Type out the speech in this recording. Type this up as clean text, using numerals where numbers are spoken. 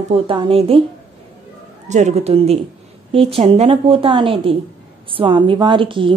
పూత అనేది జరుగుతుంది. ఈ చందనపూత అనేది స్వామివారికి.